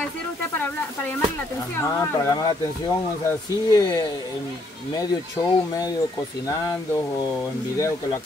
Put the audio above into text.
Decir usted para hablar, para llamar la atención. Ajá, para llamar la atención, o sea, sí, en medio show, medio cocinando o en video que lo